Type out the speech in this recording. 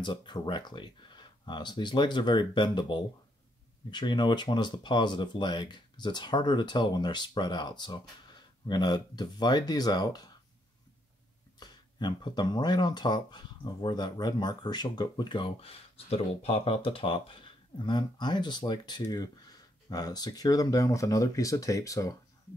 Up correctly. So these legs are very bendable. Make sure you know which one is the positive leg, because it's harder to tell when they're spread out. So we're going to divide these out and put them right on top of where that red marker would go so that it will pop out the top. And then I just like to secure them down with another piece of tape. So